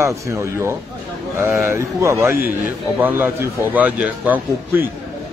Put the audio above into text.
Aláàfin Ọ̀yọ́, ikú bàbá yèyé, ọba ńlá tí fọba jẹ, Panko Queen.